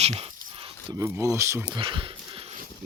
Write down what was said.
То би було супер.